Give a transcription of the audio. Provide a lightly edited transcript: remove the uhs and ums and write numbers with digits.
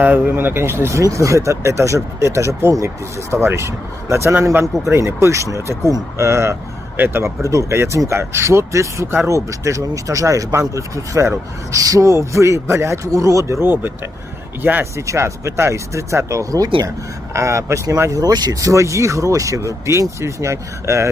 Ви мене, конечно, извините, но это же полный пиздец, товарищи. Національний банк України, пишний, оце кум этого придурка Яценюка. Що ти, сука, робиш? Ти ж уничтожаєш банковську сферу. Що ви, блядь, уроди, робите? Я сейчас пытаюсь 30 грудня поснимать гроші, свої гроші, пенсію снять.